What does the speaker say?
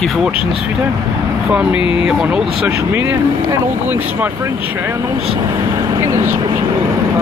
Thank you for watching this video. Find me on all the social media and all the links to my friends' channels in the description.